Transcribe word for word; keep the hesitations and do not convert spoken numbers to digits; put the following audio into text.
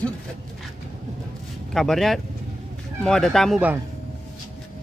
Kabarnya mau ada tamu, Bang.